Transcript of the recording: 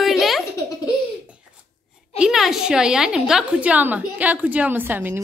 Öyle. İn aşağıya annem. Gel kucağıma. Gel kucağıma sen benim.